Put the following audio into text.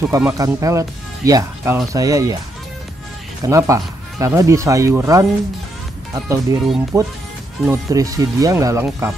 Suka makan pelet? Ya, kalau saya ya. Kenapa? Karena di sayuran atau di rumput nutrisi dia nggak lengkap.